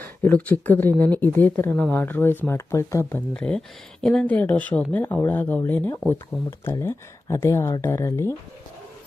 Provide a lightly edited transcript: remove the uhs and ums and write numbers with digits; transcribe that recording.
ಇವಳಿಗೆ ಚಿಕ್ಕದ್ರಿಂದನೇ ಇದೇ ಥರ ನಾವು ಆರ್ಡ್ರ್ ವೈಸ್ ಮಾಡ್ಕೊಳ್ತಾ ಬಂದರೆ ಇನ್ನೊಂದು 2 ವರ್ಷ ಹೋದ್ಮೇಲೆ ಅವಳಾಗ ಅವಳೇನೆ ಓದ್ಕೊಂಬಿಡ್ತಾಳೆ ಅದೇ ಆರ್ಡರಲ್ಲಿ.